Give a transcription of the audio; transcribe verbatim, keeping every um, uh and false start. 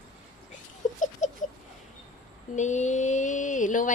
นี่รู้ไหม